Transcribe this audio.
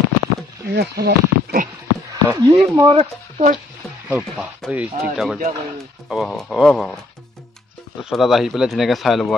এই দিগদাৰ কৰিব। হ'ব, হ'ব, হ'ব, হ'ব, হ'ব। তাত আহি পেলাই ধুনীয়াকৈ চাই ল'ব।